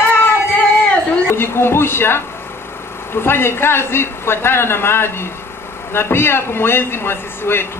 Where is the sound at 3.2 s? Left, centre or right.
Left.